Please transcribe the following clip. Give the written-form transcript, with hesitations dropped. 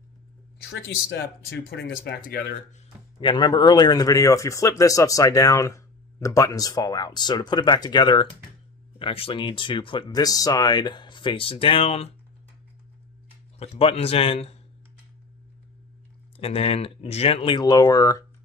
Tricky step to putting this back together. Again, remember earlier in the video, if you flip this upside down, the buttons fall out. So to put it back together, you actually need to put this side face down, put the buttons in, and then gently lower